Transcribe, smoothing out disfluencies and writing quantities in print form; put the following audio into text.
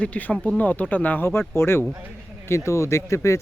সম্পূর্ণ অতটা না হবার পরেও কিন্তু দেখতে পেয়েছি।